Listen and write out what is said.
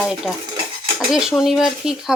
এটা। আজকে শনিবার কি খাবে?